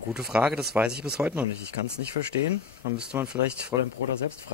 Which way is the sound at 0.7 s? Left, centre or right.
Right.